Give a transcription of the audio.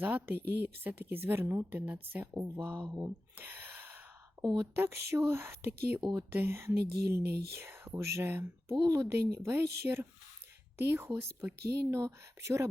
І все-таки звернути на це увагу. От, так що такий от недільний уже полудень, вечір, тихо, спокійно. Вчора